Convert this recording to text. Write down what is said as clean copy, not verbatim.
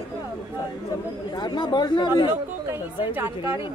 हम लोग को कहीं से जानकारी।